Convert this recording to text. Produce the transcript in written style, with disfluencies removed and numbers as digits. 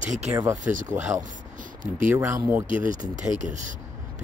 Take care of our physical health and be around more givers than takers.